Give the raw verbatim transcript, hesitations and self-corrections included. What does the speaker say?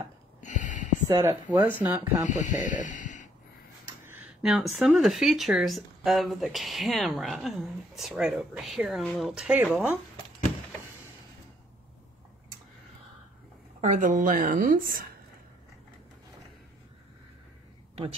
Setup was not complicated. Now, some of the features of the camera, it's right over here on a little table, are the lens, which